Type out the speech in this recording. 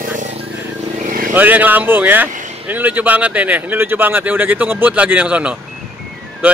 Oh, dia ngelambung ya. Ini lucu banget ini. Ini lucu banget ya. Udah gitu ngebut lagi yang sono. Tuh.